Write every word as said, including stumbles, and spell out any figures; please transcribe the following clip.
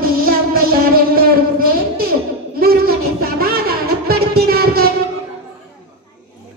ஔவையார் எல்லோரும் சேர்ந்து முருகனை சமாதானப்படுத்தினார்கள்.